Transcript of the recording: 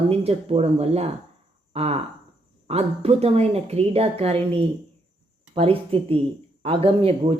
అందించకపోవడం వల్ల ఆ అద్భుతమైన క్రీడాకారిణి పరిస్థితి అగమ్య.